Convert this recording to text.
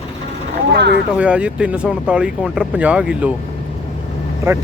اپنا weight ہویا جی 339 quintal 50 kilo.